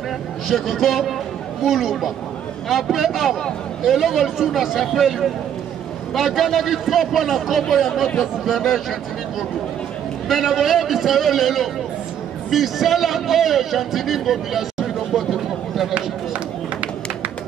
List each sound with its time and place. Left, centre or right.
0.5 s a man's voice: centre
10.2 s a man's voice: centre
15.1 s a sound: centre
15.9 s run: right